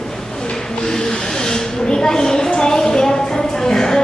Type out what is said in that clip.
우리가 2일차에 계약한 장소를.